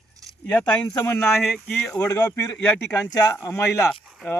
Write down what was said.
या ताईंचं म्हणणं आहे की वडगाव पीर या ठिकाणच्या महिला.